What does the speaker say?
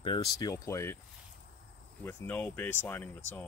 Bare steel plate with no baselining of its own.